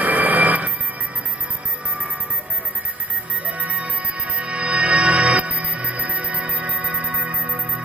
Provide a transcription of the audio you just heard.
(no speech)